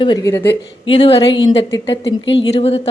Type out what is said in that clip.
வருகிறது. இதுவரை இந்த திட்டத்தின் கீழ் 20.